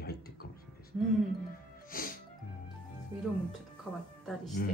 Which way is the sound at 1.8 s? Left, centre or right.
Left.